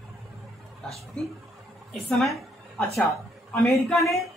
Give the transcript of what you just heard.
राष्ट्रपति इस समय। अच्छा, अमेरिका ने